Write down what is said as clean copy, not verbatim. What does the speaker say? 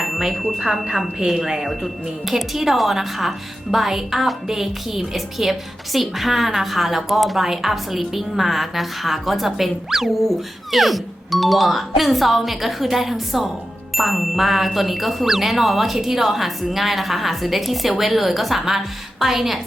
ไม่พูดพร่ำทำเพลงแล้วจุดนี้Cathy Doll นะคะ Bright Up Day Cream SPF 15 นะคะ แล้วก็ Bright Up Sleeping Mask นะคะ ก็จะเป็น 2 in 1 หนึ่งซองเนี่ยก็คือได้ทั้งสองปังมาก ตัวนี้ก็คือแน่นอนว่า Cathy Doll หาซื้อง่ายนะคะ หาซื้อได้ที่เซเว่นเลยก็สามารถไปเนี่ย